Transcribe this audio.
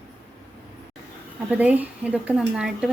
അപ്പോൾ ഇതൊക്കെ നന്നായിട്ട്.